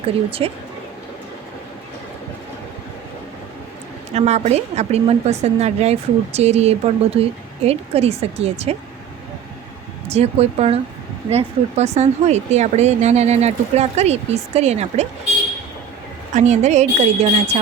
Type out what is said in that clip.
કર્યું છે. આમાં આપણે આપણી મનપસંદના dry fruit, cherry એ પણ બધું એડ કરી શકીએ છીએ. જે કોઈ પણ ડ્રાયફ્રૂટ પસંદ હોય તે આપણે નાના નાના ટુકડા કરી, પીસ કરી અને આપણે આની અંદર એડ કરી દેવાના છે.